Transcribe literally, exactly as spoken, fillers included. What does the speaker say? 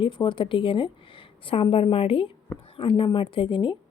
Four ತರ್ಟಿಗೆ ಸಾಂಬಾರು ಮಾಡಿ ಅನ್ನ ಮಾಡ್ತಾಯಿದ್ದೀನಿ.